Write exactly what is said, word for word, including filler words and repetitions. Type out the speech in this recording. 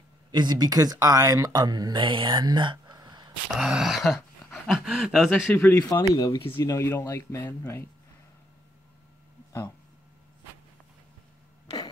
Is it because I'm a man? Uh, that was actually pretty funny, though, because, you know, you don't like men, right? Oh.